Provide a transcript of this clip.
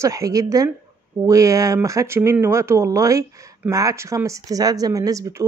صحي جدا وما خدش مني وقت والله، ما قعدش 5 6 ساعات زي ما الناس بتقول.